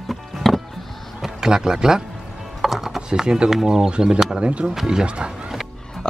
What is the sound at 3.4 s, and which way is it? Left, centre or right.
Speech, centre.